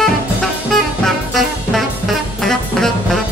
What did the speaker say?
(no speech)